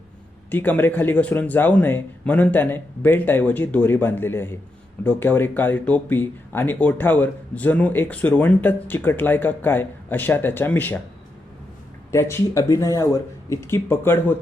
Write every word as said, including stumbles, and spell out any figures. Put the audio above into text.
ती कमरेखाली घसरून जाऊ नये म्हणून त्याने बेल्टऐवजी दोरी बांधलेली आहे. डोक्यावर एक काळी टोपी आणि ओठावर जणू एक सुरवंटच चिकटलाय का काय अशा त्याच्या मिशा. त्याची अभिनयावर इतकी पकड होती.